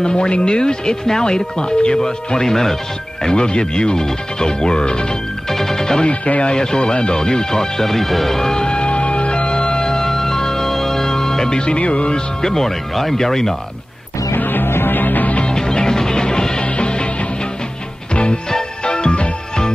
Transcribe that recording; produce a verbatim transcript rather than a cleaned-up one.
The morning news, it's now eight o'clock. Give us twenty minutes, and we'll give you the world. W K I S Orlando, News Talk seventy-four. N B C News, good morning. I'm Gary Nunn.